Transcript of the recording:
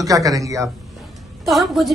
तो क्या करेंगी आप? तो हम कुछ।